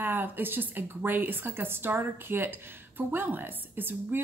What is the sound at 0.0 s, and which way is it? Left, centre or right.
A woman's voice, right.